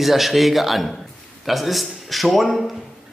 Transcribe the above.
Dieser Schräge an. Das ist schon